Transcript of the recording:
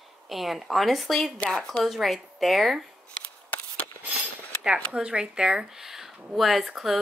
And honestly, that clothes right there was clothes.